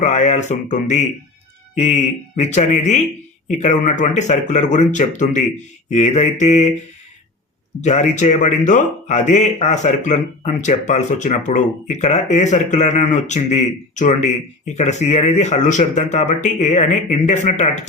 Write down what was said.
రాయాల్సి ఉంటుంది. ఈ విచ్ అనేది ఇక్కడ ఉన్నటువంటి సర్క్యులర్ గురించి చెప్తుంది. ఏదైతే జారీ చేయబడిందో అదే ఆ సర్క్యులర్ అని చెప్పాల్సి వచ్చినప్పుడు ఇక్కడ ఏ సర్క్యులర్ అని వచ్చింది చూడండి. ఇక్కడ సి అనేది హల్లు శబ్దం కాబట్టి ఏ అనే ఇండెఫినెట్ ఆర్టికల్.